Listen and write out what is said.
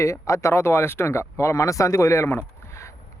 అది తర్వాత వాళ్ళ ఇష్టం, ఇంకా వాళ్ళ మనశ్శాంతికి వదిలేయాలి మనం.